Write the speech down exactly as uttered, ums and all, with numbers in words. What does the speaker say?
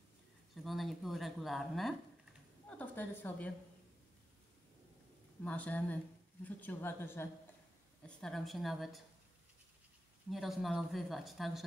Żeby one nie były regularne, no to wtedy sobie marzemy. Zwróćcie uwagę, że staram się nawet nie rozmalowywać tak,